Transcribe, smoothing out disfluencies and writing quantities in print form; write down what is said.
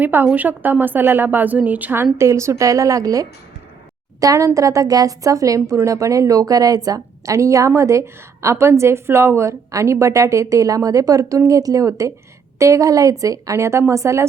तुम्ही पाहू शकता मसाल्याला बाजूनी छान तेल सुटायला लागले. त्यानंतर आता गॅसचा फ्लेम पूर्णपणे लो करायचा आणि यामध्ये आपण जे फ्लॉवर आणि बटाटे तेलामध्ये परतून घेतले होते ते घालायचे आणि आता मसाला.